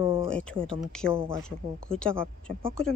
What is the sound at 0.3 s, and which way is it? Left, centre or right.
A woman's voice, centre.